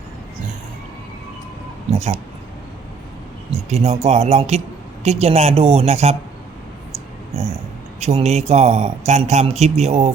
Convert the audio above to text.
นะครับ นี่พี่น้องก็ลองพิจารณาดูนะครับ ช่วงนี้ก็การทำคลิปวิดีโอ